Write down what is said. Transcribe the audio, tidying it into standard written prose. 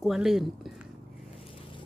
กลัวลื่น